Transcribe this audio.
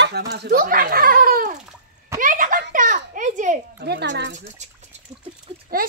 এই দেখো একটা, এই যে দে তারা। এই।